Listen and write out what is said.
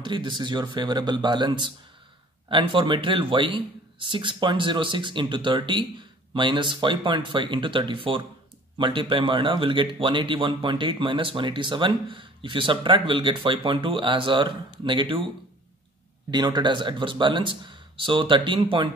This is your favorable balance. And for material Y, 6.06 into 30 minus 5.5 into 34. Multiply ಮಾಡೋಣ, we'll get 181.8 minus 187. If you subtract, we'll get 5.2 as our negative, denoted as adverse balance. So 13.